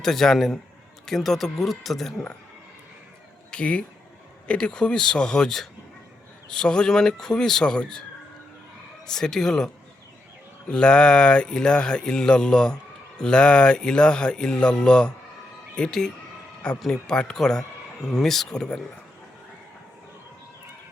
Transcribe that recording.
তো জানেন, কিন্তু অত গুরুত্ব দেন না। কি? এটি খুবই সহজ, সহজ মানে খুবই সহজ। সেটি হলো লা ইলাহা ইল্লাল্লাহ, লা ইলাহা ইল্লাল্লাহ। এটি আপনি পাঠ করা মিস করবেন না।